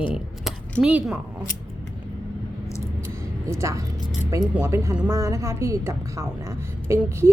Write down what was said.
มีดหมอ นี่จ้ะเป็นหัวเป็นหนุมานนะคะ พี่กับเข่านะ เป็นเขี้ยว